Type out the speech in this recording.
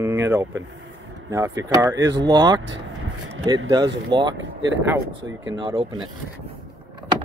It open. Now if your car is locked, it does lock it out so you cannot open it.